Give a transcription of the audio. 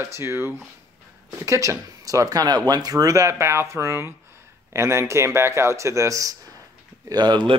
To the kitchen. So I've kind of went through that bathroom and then came back out to this living.